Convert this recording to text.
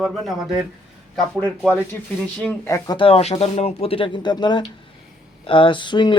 পারবেন। আমাদের কাপড়ের কোয়ালিটি, ফিনিশিং এক কথায় অসাধারণ এবং প্রতিটা কিন্তু আপনারা সুইং।